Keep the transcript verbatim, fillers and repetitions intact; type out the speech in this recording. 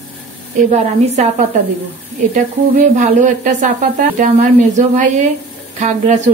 এবার আমি চা পাতা দেব। এটা খুবই ভালো একটা চা পাতা, এটা আমার মেজো ভাইয়ে খাগড়াছড়ি।